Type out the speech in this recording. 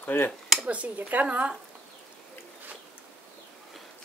Buoz-sic jiex gaanv oc.